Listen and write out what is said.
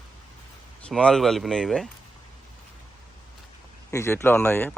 సుమారుగా రాలిపోయినాయి ఇవే. ఈ చెట్లు ఉన్నాయి.